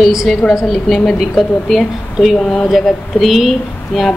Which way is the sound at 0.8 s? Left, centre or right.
Centre.